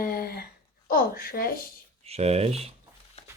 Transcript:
O, 6. 6.